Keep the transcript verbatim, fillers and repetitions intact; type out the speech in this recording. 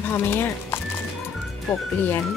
พอไหมอะ หกเหรียญ